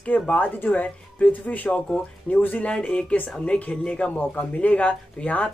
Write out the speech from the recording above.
के बाद जो है पृथ्वी शॉ को न्यूजीलैंड ए के सामने खेलने का मौका मिलेगा। तो यहाँ।